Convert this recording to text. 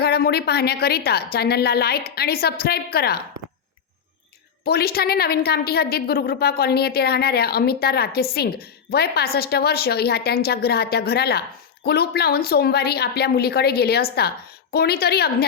घडामोडी पाहण्याकरिता चॅनलला लाईक आणि सबस्क्राईब करा. पोलीस ठाणे नवीन कामठी हद्दीत गुरुकृपा कॉलनी येथे राहणाऱ्या अमिता राकेश सिंग, वय 65 वर्ष, ह्या त्यांच्या राहत्या घराला कुलूप लावून सोमवारी आपल्या मुलीकडे गेले असता कोणीतरी अज्ञात.